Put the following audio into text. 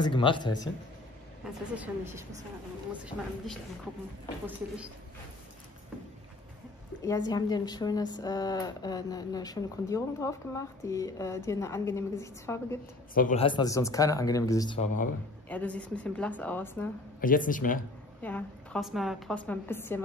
Sie gemacht, Häschen? Das weiß ich schon nicht. Ich muss ich mal im Licht angucken. Wo ist hier Licht? Ja, sie haben dir eine schöne Grundierung drauf gemacht, die dir eine angenehme Gesichtsfarbe gibt. Das soll wohl heißen, dass ich sonst keine angenehme Gesichtsfarbe habe. Ja, du siehst ein bisschen blass aus, ne? Jetzt nicht mehr? Ja, brauchst mal ein bisschen.